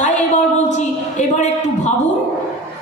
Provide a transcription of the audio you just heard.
তাই এবার বলছি, এবার একটু ভাবুন।